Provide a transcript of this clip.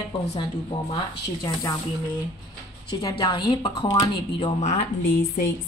ပုံစံတူပေါ်မှာရှေ့ခြမ်းပြောင်းပေးမယ်။ရှေ့ခြမ်းပြောင်းရင်ပခုံးကနေပြီးတော့မှလေးစိတ်။